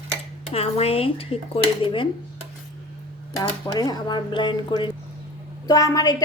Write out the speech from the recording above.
নামায়ে ঠিক করে দেবেন। তারপরে আবার ব্লেন্ড করে। তো আমার এটা।